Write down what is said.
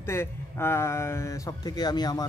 সব থেকে আমি আমার।